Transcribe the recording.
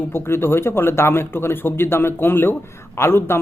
উপকৃত হয়েছে, ফলে দাম একটুখানি সবজির দামে কমলেও আলুর দাম।